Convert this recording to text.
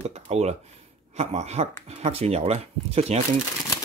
得搞噶啦。黑麻黑黑蒜油咧，出前一丁。